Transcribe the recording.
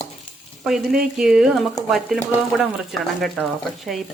അപ്പോൾ ഇതിലേക്ക് നമുക്ക് വറ്റൽമുളകും കൂടെ മുറിച്ചിടണം കേട്ടോ. പക്ഷേ ഈ